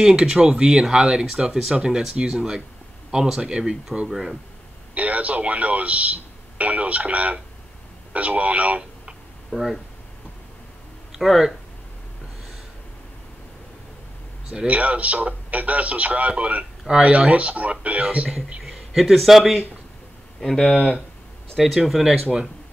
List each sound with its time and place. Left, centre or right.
0.0 s speech: centre
4.1 s speech: centre
4.9 s speech: right
9.5 s speech: centre
11.1 s speech: centre
14.7 s speech: right
18.6 s speech: centre
20.3 s speech: centre
21.5 s speech: centre